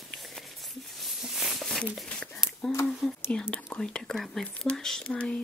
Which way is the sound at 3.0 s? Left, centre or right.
Centre.